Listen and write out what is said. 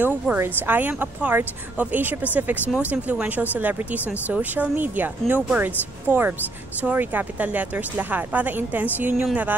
No words. I am a part of Asia Pacific's most influential celebrities on social media. No words. Forbes. Sorry, capital letters lahat. Para intense, yun yung.